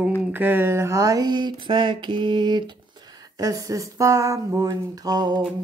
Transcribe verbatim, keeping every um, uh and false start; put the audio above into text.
Dunkelheit vergeht, es ist warm und Raum.